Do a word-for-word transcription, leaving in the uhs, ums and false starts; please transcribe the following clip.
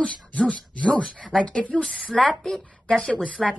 Zoosh, zoosh, zoosh. Like, if you slapped it, that shit would slap.